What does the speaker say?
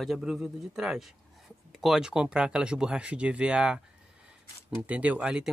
Pode abrir o vidro de trás. Pode comprar aquelas borrachas de EVA, entendeu? Ali tem.